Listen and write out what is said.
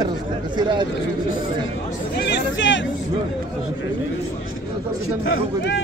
سير عاد.